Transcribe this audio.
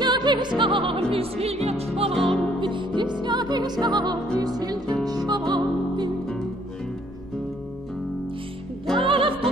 Che scampi sil ghiaccio avanti, chi sia che scampi sil ghiaccio avanti. Dalla.